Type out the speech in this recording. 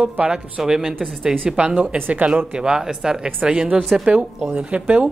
Para que pues, obviamente se esté disipando ese calor que va a estar extrayendo el CPU o del GPU.